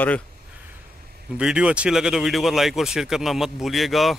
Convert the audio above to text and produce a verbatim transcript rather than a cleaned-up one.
और वीडियो अच्छी लगे तो वीडियो को लाइक और शेयर करना मत भूलिएगा।